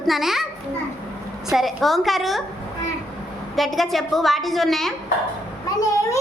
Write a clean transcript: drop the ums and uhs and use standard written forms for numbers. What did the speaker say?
నానే సరే ఓంకారు, గట్టిగా చెప్పు. What is your name? My name.